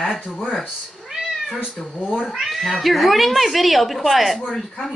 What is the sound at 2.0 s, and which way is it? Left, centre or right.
Speech, centre.